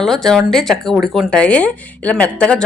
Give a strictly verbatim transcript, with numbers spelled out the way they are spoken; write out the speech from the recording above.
చూడండి, చక్కగా ఉడికి ఉంటాయి. ఇలా మెత్తగా.